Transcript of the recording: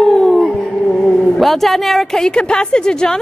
Well done, Erica. You can pass it to Jonathan.